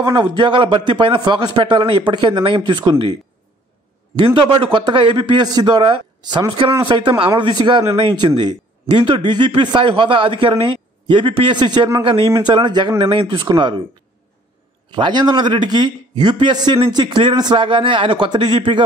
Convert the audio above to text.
ఉన్న ఉద్యోగాల భర్తీపైన ఫోకస్ పెట్టాలని ఇప్పటికే నిర్ణయం తీసుకుంది. దీంతో పాటు కొత్తగా ఏపీపీఎస్సీ ద్వారా సంస్కరణను సైతం అమలు దిశగా నిర్ణయించింది. దీంతో డీజీపీ స్థాయి హోదా అధికారిని ఏపీపీఎస్సీ చైర్మన్గా నియమించాలని జగన్ నిర్ణయం తీసుకున్నారు. రాజేంద్రనాథ్ రెడ్డికి యూపీఎస్సీ నుంచి క్లియరెన్స్ రాగానే ఆయన కొత్త డీజీపీగా